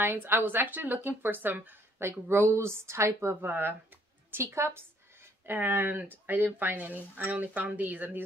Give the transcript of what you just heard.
I was actually looking for some like rose type of teacups, and I didn't find any. I only found these, and these.